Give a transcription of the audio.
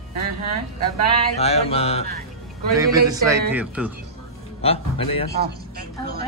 Uh-huh. Bye-bye. Bye, Ama. Call you David is right later. here too. Ha? Ano yan? Oh.